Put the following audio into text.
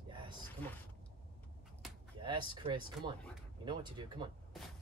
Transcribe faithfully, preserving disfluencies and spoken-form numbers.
Yes, come on. Yes, Chris, come on. You know what to do. Come on.